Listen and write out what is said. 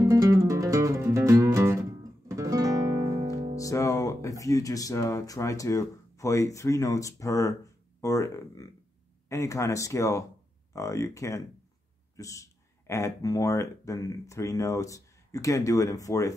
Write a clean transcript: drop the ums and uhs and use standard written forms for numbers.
So if you just try to play three notes per or any kind of scale, you can't just add more than three notes. You can't do it in 40.